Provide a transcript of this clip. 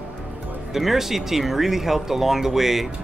The Mirasee team really helped along the way